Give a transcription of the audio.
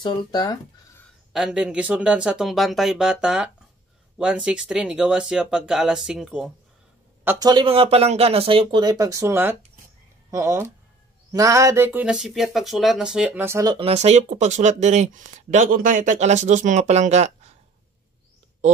Resulta. And then gisundan sa tong bantay bata 163, nigawas siya pagka alas 5. Actually mga palangga, nasayop ko ay pagsulat. Oo. Naa day ko'y nasipyat pagsulat, nasayop ko pagsulat diri. Dag untang itag alas 2 mga palangga.